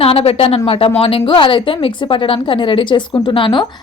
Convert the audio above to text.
నానబెట్టాను అనమాట మార్నింగ్. అదైతే మిక్సీ పట్టడానికి అన్ని రెడీ చేసుకుంటున్నాను.